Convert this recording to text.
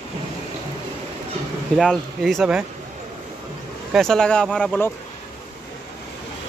फिलहाल यही सब है। कैसा लगा हमारा ब्लॉग?